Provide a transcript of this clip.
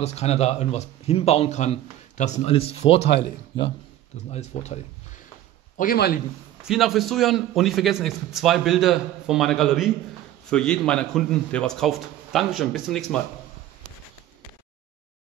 Dass keiner da irgendwas hinbauen kann. Das sind alles Vorteile. Ja, das sind alles Vorteile. Okay, meine Lieben, vielen Dank fürs Zuhören und nicht vergessen, es gibt zwei Bilder von meiner Galerie für jeden meiner Kunden, der was kauft. Dankeschön, bis zum nächsten Mal.